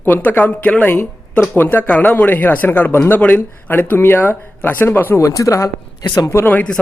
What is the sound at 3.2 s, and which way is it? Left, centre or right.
Speech, left.